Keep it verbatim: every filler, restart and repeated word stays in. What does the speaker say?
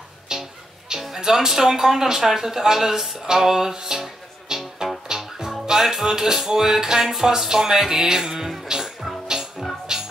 Ein Sonnensturm kommt und schaltet alles aus. Bald wird es wohl kein Phosphor mehr geben.